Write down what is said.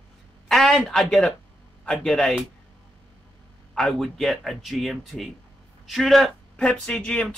And I would get a GMT. Tudor Pepsi GMT.